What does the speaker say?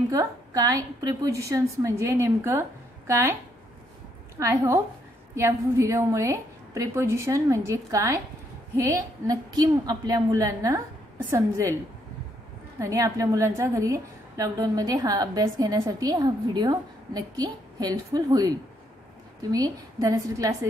नेमकं काय प्रिपोजिशन्स म्हणजे नेमकं काय? I hope या व्हिडिओमुळे प्रिपोजिशन म्हणजे काय हे नक्की आपल्या मुलांना समजेल आणि आपल्या मुलांचा घरी लॉकडाऊनमध्ये हा अभ्यास घेण्यासाठी हा व्हिडिओ नक्की हेल्पफुल होईल. तुम्ही धनश्री क्लासेस.